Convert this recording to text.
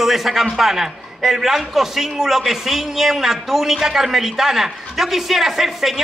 De esa campana, el blanco cíngulo que ciñe una túnica carmelitana. Yo quisiera ser señor.